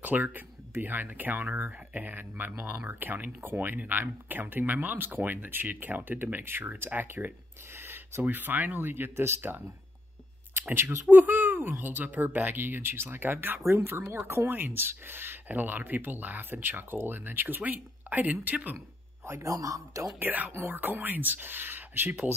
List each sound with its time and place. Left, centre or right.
0.0 s speech: right
7.7 s a sound: right
8.2 s speech: right
10.5 s speech: right
19.4 s a man's voice: right
20.2 s speech: right